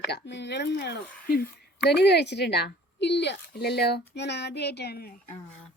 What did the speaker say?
നീളം നീളം. ധ്വനി ഇത് കഴിച്ചിട്ടുണ്ടാ? ഇല്ല. ഇല്ലല്ലോ. ഞാൻ ആദ്യമായിട്ടാണ്. ആ.